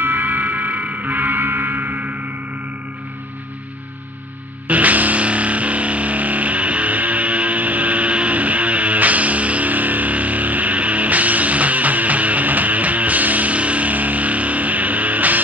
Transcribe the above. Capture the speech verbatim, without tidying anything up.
(no speech)